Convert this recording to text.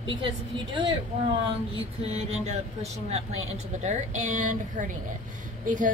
Because if you do it wrong, you could end up pushing that plant into the dirt and hurting it. Because